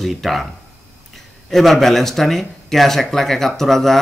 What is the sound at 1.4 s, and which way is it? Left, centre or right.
A man's voice, centre.